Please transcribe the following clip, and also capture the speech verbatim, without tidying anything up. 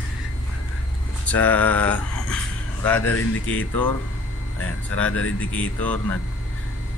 Sa rudder indicator, ayan, sa rudder indicator, nag